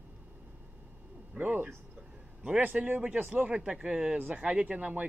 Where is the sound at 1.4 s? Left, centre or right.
Right.